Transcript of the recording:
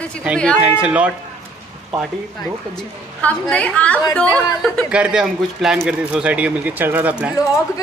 Thank you, thanks a lot. Party दो कभी। हम नहीं, आप दो। करते हम कुछ प्लान करते, सोसाइटी में मिलके चल रहा था प्लान।